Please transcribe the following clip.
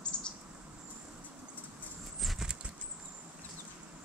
(no speech)